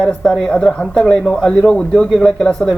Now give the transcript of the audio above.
ತಯಾರಿಸ್ತಾರೆ, ಅದರ ಹಂತಗಳೇನು, ಅಲ್ಲಿರೋ ಉದ್ಯೋಗಿಗಳ ಕೆಲಸದ.